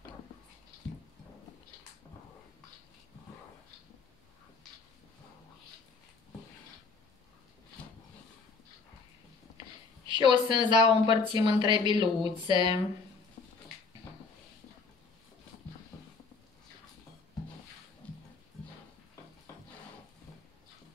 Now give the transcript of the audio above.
Și o sânza o împărțim în trei biluțe.